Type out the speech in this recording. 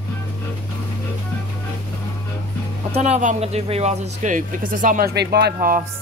I don't know if I'm going to do 3 miles of scoop because there's almost big bypass.